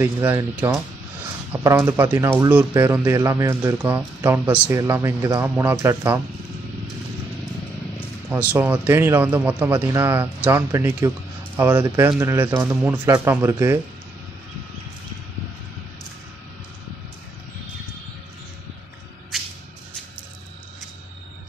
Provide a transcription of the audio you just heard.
இங்கே தான் நிற்கும். அப்புறம் வந்து பார்த்திங்கன்னா உள்ளூர் பேருந்து எல்லாமே வந்து இருக்கும். டவுன் பஸ்ஸு எல்லாமே இங்கே தான், மூணாவது பிளாட்ஃபார்ம். ஸோ தேனியில் வந்து மொத்தம் பார்த்திங்கன்னா ஜான் பென்னிக்யூக் அவரது பேருந்து நிலையத்தில் வந்து 3 பிளாட்ஃபார்ம் இருக்குது.